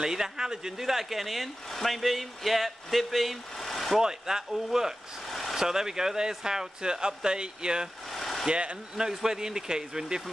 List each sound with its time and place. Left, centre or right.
0.0 s speech: centre
4.0 s speech: centre
5.3 s vehicle: centre
5.6 s speech: centre
8.1 s vehicle: centre
8.5 s speech: right
8.9 s speech: centre